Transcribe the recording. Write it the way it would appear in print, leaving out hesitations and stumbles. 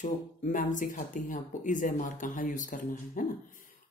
जो मैम सिखाती हैं आपको is M R कहाँ यूज करना है, है ना।